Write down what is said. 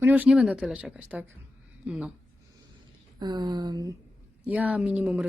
Ponieważ nie będę tyle czekać, tak? No. Ja minimum.